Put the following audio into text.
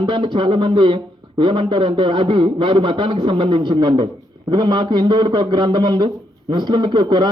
గ్రంథాన్ని చాలా మంది ఏమంటారంటే అది వారి మతానికి సంబంధించిందండి. ఇదిగో మాకు హిందువులకు ఒక గ్రంథం ఉంది, ముస్లింకి ఖురాన్.